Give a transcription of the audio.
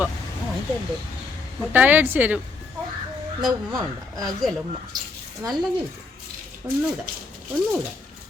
ആ, ഇതുണ്ട്. മുട്ടായി അടിച്ചു തരും. എന്നാ ഉമ്മ ഉണ്ടോ? അതല്ല ഉമ്മ നല്ല കഴിക്കും. ഒന്നുകൂടെ, ഒന്നുകൂടെ.